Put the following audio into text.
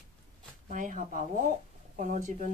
前幅をここの自分。